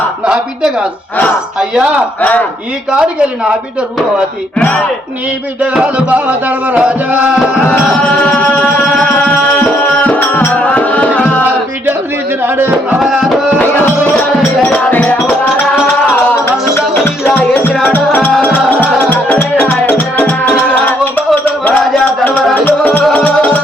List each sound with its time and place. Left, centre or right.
0.3 s speech: centre
2.9 s speech: centre
6.7 s music: right
8.4 s music: left
12.4 s speech: right
13.0 s music: centre
13.6 s music: left
17.2 s music: left
23.1 s music: left